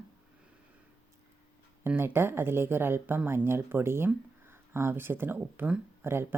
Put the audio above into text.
എന്നിട്ട് അതിലേക്ക് ഒരല്പം മഞ്ഞൾപ്പൊടിയും ആവശ്യത്തിന് ഉപ്പും ഒരല്പം.